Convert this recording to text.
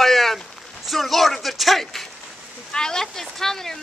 I am Sir Lord of the Tank! I left this commoner.